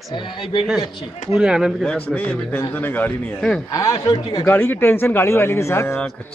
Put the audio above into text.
पूरे आनंद के साथ। नहीं, अभी टेंशन है, गाड़ी नहीं आया। गाड़ी की टेंशन गाड़ी वाले के साथ।